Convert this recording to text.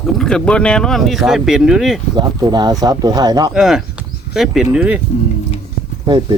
มันก็บ่แน่นอนนี่เคยเป็นอยู่ดิ สามตัวหน้าสามตัวท้ายเนาะ เออ เคยเป็นอยู่ดิ เคยเป็